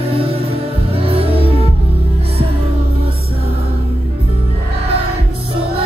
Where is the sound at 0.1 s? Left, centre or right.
Right.